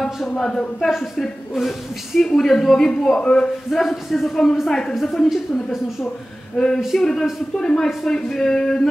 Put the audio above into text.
Влада, першу скрипку, всі урядові, бо зразу після закону, ви знаєте, в законі чітко написано, що всі урядові структури мають свої.